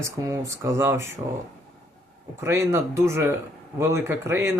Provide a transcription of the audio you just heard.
Сказав, що Україна дуже велика країна.